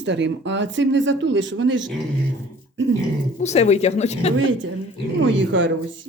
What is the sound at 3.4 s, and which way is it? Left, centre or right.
Speech, left.